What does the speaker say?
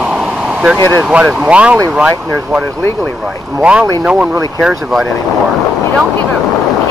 It is what is morally right and there's what is legally right. Morally, no one really cares about anymore. You don't get a.